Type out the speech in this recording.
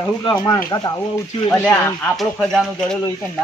હું કે અમારા હંગાત આવું આવું થયું એટલે. આપણો ખજાનો જડેલો એ.